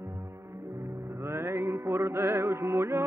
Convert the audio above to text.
Vem por Deus, mulher.